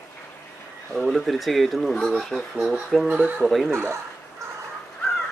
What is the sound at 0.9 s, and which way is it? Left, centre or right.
Speech, centre.